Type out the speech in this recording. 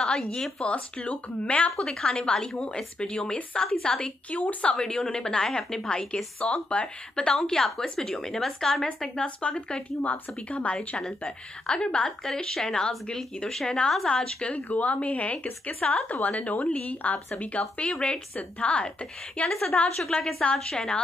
ये first look मैं आपको दिखाने वाली हूँ इस वीडियो में। साथ ही साथ एक क्यूट सा वीडियो उन्होंने बनाया है अपने भाई के सॉन्ग पर, बताऊंगी आपको इस वीडियो में। नमस्कार, मैं स्निग्धा, स्वागत करती हूँ आप सभी का हमारे चैनल पर। अगर बात करें शहनाज गिल की, तो शहनाज आजकल गोवा में है। किसके साथ? One and only आप सभी का फेवरेट सिद्धार्थ, यानी सिद्धार्थ शुक्ला के साथ शहनाज।